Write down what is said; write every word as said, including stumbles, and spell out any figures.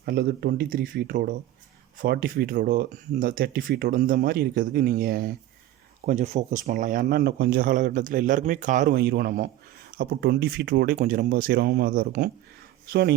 அல்லது twenty three feet ரோடோ, forty feet ரோடோ, இந்த thirty feet ரோடோ, இந்த மாதிரி இருக்கிறதுக்கு நீங்கள் கொஞ்சம் ஃபோக்கஸ் பண்ணலாம். ஏன்னா இன்னும் கொஞ்சம் காலகட்டத்தில் எல்லாருக்குமே கார் வாங்கிடுவோம் நம்ம. அப்போ டுவெண்ட்டி ஃபீட் ரோடே கொஞ்சம் ரொம்ப சிரமமாக தான் இருக்கும். ஸோ நீங்கள்.